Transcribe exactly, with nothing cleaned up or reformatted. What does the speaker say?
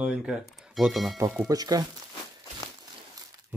Новенькая. Вот она, покупочка.